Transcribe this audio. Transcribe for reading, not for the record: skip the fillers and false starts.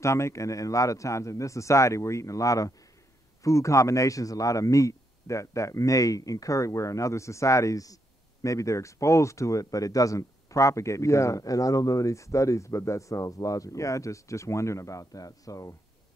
Stomach, and a lot of times in this society we're eating a lot of food combinations, a lot of meat that may encourage, where in other societies maybe they're exposed to it, but it doesn't propagate. Because Yeah, and I don't know any studies, but that sounds logical. Yeah, just wondering about that. So.